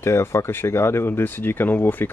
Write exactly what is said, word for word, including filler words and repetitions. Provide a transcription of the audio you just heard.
Até a faca chegar, eu decidi que eu não vou ficar.